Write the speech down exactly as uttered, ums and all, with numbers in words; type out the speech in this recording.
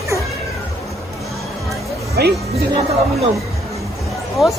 Ay, gusto niya ito uminom. Oh,